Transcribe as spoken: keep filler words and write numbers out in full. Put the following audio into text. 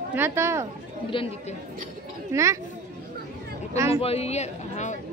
ना तो। बिरन जी के। ना। मोबाइल। हाँ।